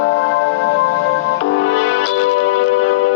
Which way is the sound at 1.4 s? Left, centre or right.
Left.